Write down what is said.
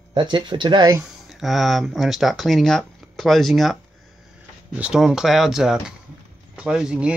That's it for today. I'm going to start cleaning up, closing up. The storm clouds are closing in.